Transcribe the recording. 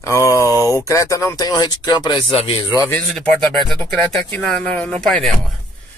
O Creta não tem o Redcam para esses avisos. O aviso de porta aberta do Creta é aqui no painel.